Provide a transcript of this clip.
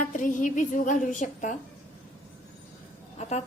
रात्रीही भिजू घालू शकता. आता.